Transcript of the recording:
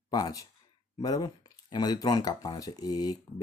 5, બરાબર? એમાંથી ત્રણ કાપવાના છે, 1.